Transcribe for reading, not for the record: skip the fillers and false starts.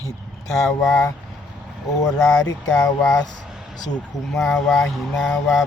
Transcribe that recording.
Bahiddhā vā oḷārikā vā sukhumā vā hīnā vā